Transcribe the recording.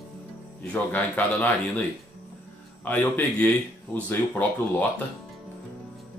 E jogar em cada narina aí. Aí eu peguei, usei o próprio Lota.